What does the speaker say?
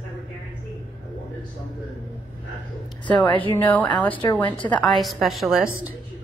So as you know, Alistair went to the eye specialist.